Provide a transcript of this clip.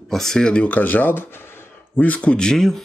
Passei ali o cajado, o escudinho.